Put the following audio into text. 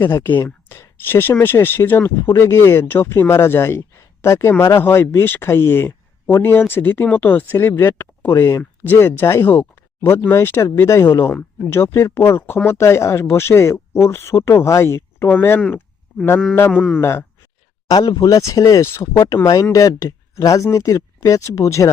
থাকে। শেষমেশে সিজন ফুরে গিয়ে জফরি মারা যায়। তাকে মারা হয় বিষ খাইয়ে। অডিয়েন্স রীতিমতো সেলিব্রেট করে যে যাই হোক বদমাইশটার বিদায় হলো। জফরির পর ক্ষমতায় বসে ওর ছোট ভাই টম্যান নান্না মুন্না। আলভোলা ছেলে, সফট মাইন্ডেড, রাজনীতির পেচ বোঝে না।